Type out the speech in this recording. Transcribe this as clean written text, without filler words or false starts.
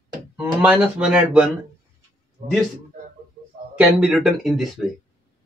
Minus 1 and 1, this can be written in this way.